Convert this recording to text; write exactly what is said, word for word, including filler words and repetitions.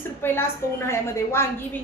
रुपयाला असतो उन्हाळ्यामध्ये. वांगी.